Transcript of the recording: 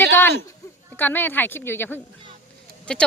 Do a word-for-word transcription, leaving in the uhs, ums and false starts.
ดี๋ยวก่อนเดี๋ยวก่อนแม่ถ่ายคลิปอยู่อย่าเพิ่ง จะจบ